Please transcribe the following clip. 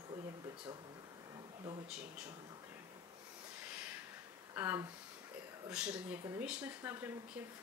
Якби цього того чи іншого напрямку. Розширення економічних напрямків.